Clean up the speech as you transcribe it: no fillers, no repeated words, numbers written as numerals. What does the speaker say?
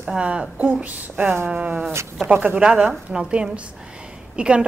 Curts, de poca durada en el temps, i que en